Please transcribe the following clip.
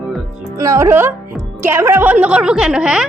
না, ওরও ক্যামেরা বন্ধ করবো কেন? হ্যাঁ।